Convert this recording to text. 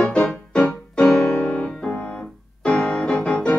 (no speech)